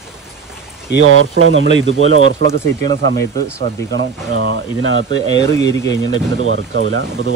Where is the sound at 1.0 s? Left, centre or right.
Right.